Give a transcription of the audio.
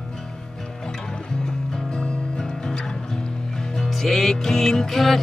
Taking.